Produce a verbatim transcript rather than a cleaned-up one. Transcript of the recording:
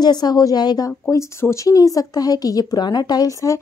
जैसा हो जाएगा, कोई सोच ही नहीं सकता है कि ये पुराना टाइल्स है।